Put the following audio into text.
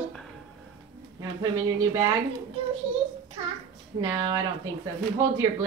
You want to put him in your new bag? Do he talk? No, I don't think so. He holds your blade.